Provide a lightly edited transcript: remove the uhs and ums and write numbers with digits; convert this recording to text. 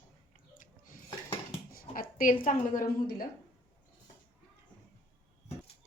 आता तेल चांगलं गरम होऊ दिलं.